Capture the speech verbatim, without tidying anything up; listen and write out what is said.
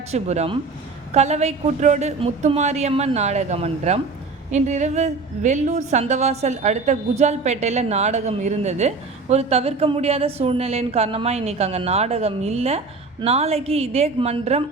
காஞ்சிபுரம் கலவை கூற்றோடு முத்துமாரியம்மன் நாடக மன்றம். இன்றிரவு வெள்ளூர் சந்தவாசல் அடுத்த குஜால்பேட்டையில் நாடகம் இருந்தது. ஒரு தவிர்க்க முடியாத சூழ்நிலையின் காரணமாக இன்றைக்கி அங்கே நாடகம் இல்லை. நாளைக்கு இதே மன்றம்.